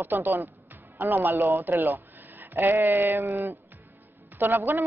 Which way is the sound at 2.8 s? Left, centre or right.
Right.